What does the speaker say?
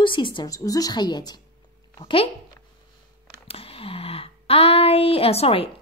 Sisters، وزوج خياتي. Okay، I sorry.